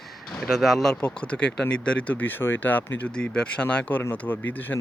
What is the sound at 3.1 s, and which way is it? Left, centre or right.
Speech, centre.